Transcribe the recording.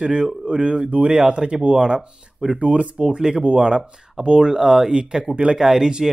ഒരു ദൂരെ യാത്രയ്ക്ക് പോവുകയാണ്, ഒരു ടൂറിസ്റ്റ് സ്പോട്ടിലേക്ക് പോവുകയാണ്. അപ്പോൾ ഈ കുട്ടികളെ ക്യാരി ചെയ്യേണ്ട.